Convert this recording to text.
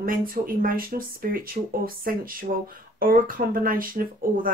mental, emotional, spiritual or sensual, or a combination of all